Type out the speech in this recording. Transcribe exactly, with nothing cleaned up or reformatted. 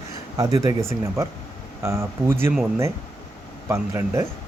ആദ്യത്തെ guessing number പൂജ്യം ഒന്ന് പന്ത്രണ്ട്.